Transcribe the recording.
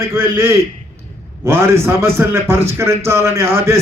వెళ్ళి వారి సమస్యల్ని పరిష్కరించాలని ఆదేశించారు.